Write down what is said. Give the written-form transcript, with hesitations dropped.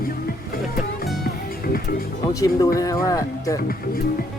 ลองชิมดูนะฮะว่าจะ